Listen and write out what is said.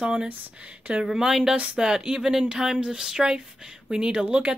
On us to remind us that even in times of strife, we need to look at